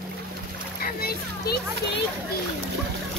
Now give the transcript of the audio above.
I'm shaking.